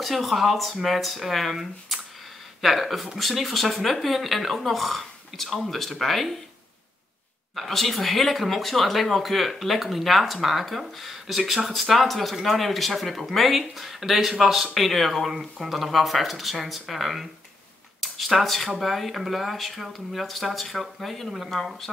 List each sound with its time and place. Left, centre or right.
0.0 s speech: centre
7.5 s speech: centre
14.7 s speech: centre